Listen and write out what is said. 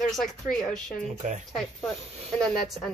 There's like three ocean type foot, and then that's